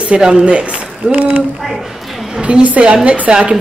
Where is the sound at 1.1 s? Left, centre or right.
Right.